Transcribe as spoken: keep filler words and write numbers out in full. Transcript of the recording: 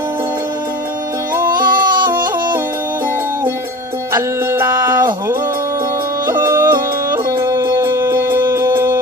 अल्लाह।